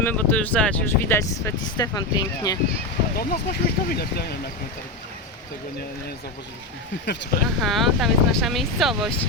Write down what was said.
Bo tu już zobacz, już widać Sveti Stefan pięknie. To od nas musi być to widać, ja nie wiem, jak my tego nie zauważyliśmy wczoraj. Aha, tam jest nasza miejscowość.